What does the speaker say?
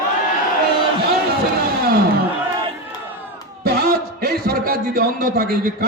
তো আজ এই সরকার যদি অন্ধ থাকে, যদি।